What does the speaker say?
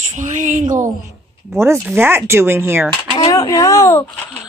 Triangle. What is that doing here? I don't know.